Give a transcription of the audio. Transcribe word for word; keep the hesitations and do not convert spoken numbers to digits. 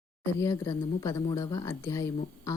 జెకర్యా గ్రంథము పదమూడవ అధ్యాయము. ఆ.